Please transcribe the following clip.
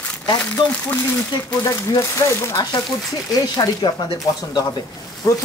একদম fully intact product ভিউয়ার্সরা, এবং আশা করছি এই শাড়িটি আপনাদের পছন্দ হবে। প্রথম।